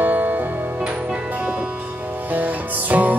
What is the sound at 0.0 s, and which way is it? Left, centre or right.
Music, right.